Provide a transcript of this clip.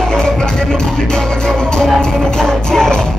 Back in the boogie bag like I was going on a world tour.